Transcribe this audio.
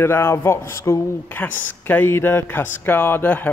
At our Vauxhall Cascada,